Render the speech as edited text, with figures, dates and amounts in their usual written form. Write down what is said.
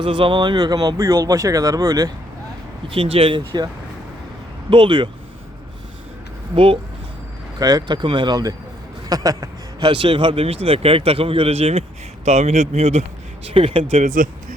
Fazla zamanım yok ama bu yol başa kadar böyle ikinci el eşya doluyor. Bu kayak takımı herhalde. Her şey var demiştim de kayak takımı göreceğimi tahmin etmiyordum. Çok enteresan.